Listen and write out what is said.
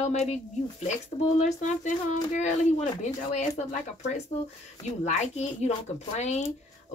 Maybe you flexible or something, homegirl. He want to bend your ass up like a pretzel. You like it. You don't complain.